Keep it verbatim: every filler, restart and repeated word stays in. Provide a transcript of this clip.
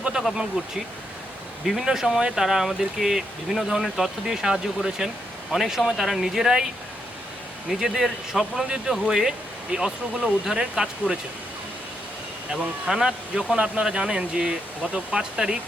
কৃতজ্ঞতা জ্ঞাপন করছি। বিভিন্ন সময়ে তারা আমাদেরকে বিভিন্ন ধরনের তথ্য দিয়ে সাহায্য করেছেন। অনেক সময় তারা নিজেরাই নিজেদের স্বপ্রণোদিত হয়ে এই অস্ত্রগুলো উদ্ধারের কাজ করেছেন। এবং থানা যখন আপনারা জানেন যে গত পাঁচ তারিখ।